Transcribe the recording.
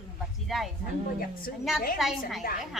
บัดสิได้ มันบ่อยากซื้อ ยัดใส่ให้ได้